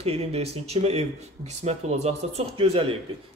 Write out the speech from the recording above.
Xeyrin versin. Kimə ev qismət olacaqsa, çox gözəl evdir.